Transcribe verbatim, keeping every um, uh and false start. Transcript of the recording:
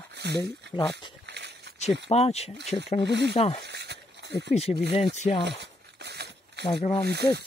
dei Frati. C'è pace, c'è tranquillità e qui si evidenzia la grandezza.